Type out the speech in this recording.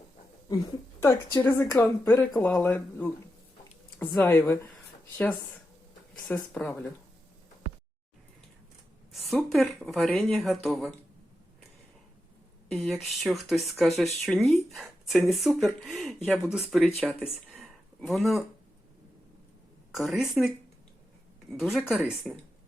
Так, через екран переклала зайве. Зараз все справлю. Супер, варення готове. І якщо хтось скаже, що ні, це не супер, я буду сперечатись. Воно корисне, дуже корисне.